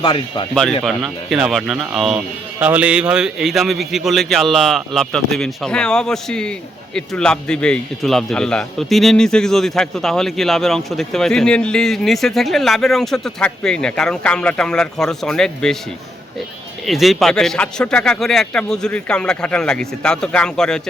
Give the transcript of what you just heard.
বাড়ির পাট। বাড়ির পাট না, কেনা পাট না? না, ও তাহলে এইভাবে এই দামে বিক্রি করলে কি আল্লাহ লাভ টাভ দেবে ইনশাল্লাহ? হ্যাঁ, অবশ্যই একটু লাভ দিবেই। একটু লাভ দেবে। আল্লাহ। তো তিনের নিচে যদি থাকতো তাহলে কি লাভের অংশ দেখতে পাইতেন? তিনের নিচে থাকলে লাভের অংশ তো থাকবেই না, কারণ কামলা টামলার খরচ অনেক বেশি। এই যেই পাটের এবার 700 টাকা করে একটা মজুরির কামলা খাটান লাগিয়েছে, তাও তো কাম করে হচ্ছে।